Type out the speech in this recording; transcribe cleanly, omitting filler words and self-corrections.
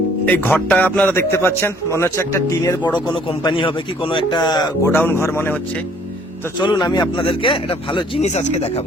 এই ঘরটা আপনারা দেখতে পাচ্ছেন, মনে হচ্ছে একটা টিনের বড় কোনো কোম্পানি হবে কি কোনো একটা গোডাউন ঘর মনে হচ্ছে। তো চলুন আমি আপনাদেরকে একটা ভালো জিনিস আজকে দেখাবো।